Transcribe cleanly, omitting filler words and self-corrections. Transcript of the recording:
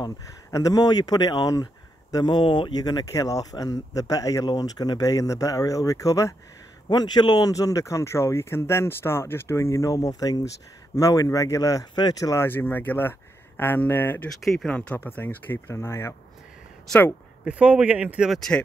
On. And the more you put it on, the more you're going to kill off, and the better your lawn's going to be and the better it'll recover. Once your lawn's under control, you can then start just doing your normal things, mowing regular, fertilising regular, and just keeping on top of things, keeping an eye out. So before we get into the other tip,